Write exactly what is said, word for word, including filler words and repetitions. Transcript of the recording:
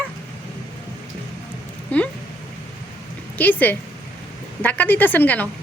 হুম, কি হইছে? ধাক্কা দিতেছেন কেন?